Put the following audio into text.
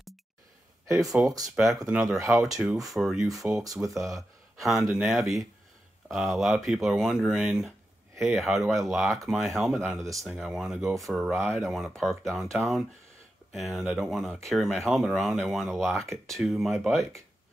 Hey folks, back with another how-to for you folks with a Honda Navi. A lot of people are wondering, hey, how do I lock my helmet onto this thing? I want to go for a ride, I want to park downtown, and I don't want to carry my helmet around. I want to lock it to my bike.